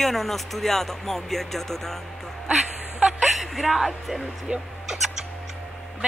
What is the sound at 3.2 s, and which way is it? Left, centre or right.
A woman's voice, centre.